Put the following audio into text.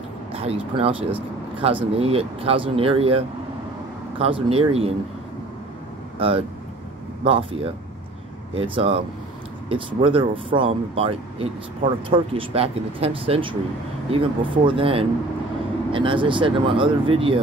How do you pronounce it? Is Cosa Nera Mafia. It's where they were from, but it's part of Turkish back in the 10th century, even before then. And as I said in my other video,